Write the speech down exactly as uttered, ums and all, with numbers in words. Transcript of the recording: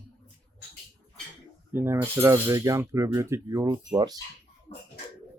Yine mesela vegan probiyotik yoğurt var.